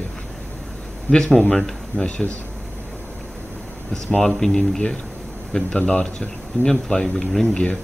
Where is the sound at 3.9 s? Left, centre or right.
Centre.